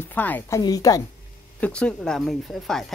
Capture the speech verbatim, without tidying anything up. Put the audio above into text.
Phải thanh lý cảnh, thực sự là mình sẽ phải.